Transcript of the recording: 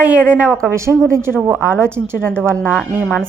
ఏదైనా ఒక విషయం గురించి నువ్వు ఆలోచించినందువలన నీ మనసు.